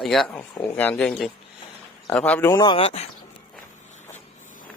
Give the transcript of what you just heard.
อีกแล้วโอ้โหงานเยอะจริงๆ พาไปดูข้างนอกฮะ